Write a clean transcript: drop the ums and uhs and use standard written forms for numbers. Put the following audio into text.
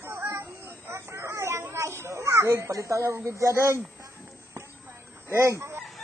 Ding, palitan yung bidya, Ding. Ding.